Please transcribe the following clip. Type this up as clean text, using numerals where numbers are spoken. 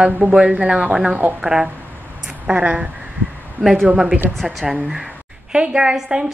Magbo-boil na lang ako ng okra para medyo mabigat sa tiyan. Hey guys, time